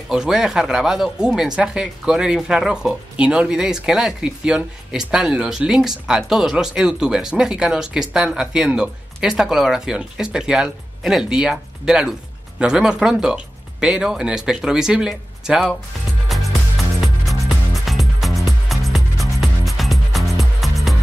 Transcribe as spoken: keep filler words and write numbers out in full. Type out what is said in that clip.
Os voy a dejar grabado un mensaje con el infrarrojo y no olvidéis que en la descripción están los links a todos los edutubers mexicanos que están haciendo esta colaboración especial en el Día de la Luz. Nos vemos pronto, pero en el espectro visible. ¡Chao!